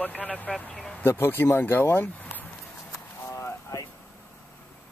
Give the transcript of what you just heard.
What kind of Frappuccino? The Pokemon Go one? I.